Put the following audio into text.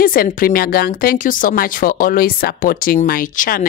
And Premier Gang, thank you so much for always supporting my channel.